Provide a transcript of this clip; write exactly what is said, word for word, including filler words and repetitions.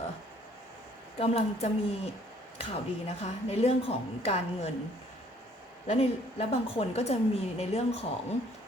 กำลังจะมีข่าวดีนะคะ ในเรื่องของการเงิน และในและบางคนก็จะมีในเรื่องของ